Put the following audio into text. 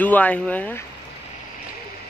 जू आए हुए हैं।